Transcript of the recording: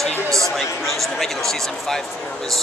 Teams like Rose in the regular season, 5-4 was